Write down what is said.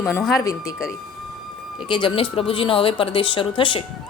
મનોહાર વિનંતી કરી કે જમનેશ પ્રભુજીનો હવે પરદેશ શરૂ થશે.